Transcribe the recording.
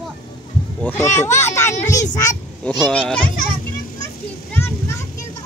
Wah. Brewok dan Blizzard. Wah. Mas Gibran, wakil.